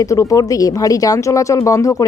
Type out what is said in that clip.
সেতুর উপর দিয়ে ভারী যান চলাচল বন্ধ করে।